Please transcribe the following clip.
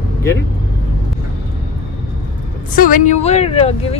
Get it? So when you were giving